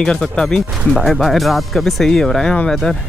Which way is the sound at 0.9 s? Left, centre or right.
Centre.